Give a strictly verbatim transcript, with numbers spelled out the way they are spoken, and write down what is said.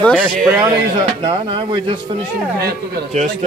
Hash brownies. Are, no, no, we're just finishing. Just.